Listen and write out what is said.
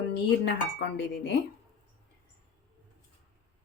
ನೀರನ್ನ ಹಾಕ್ಕೊಂಡಿದ್ದೀನಿ.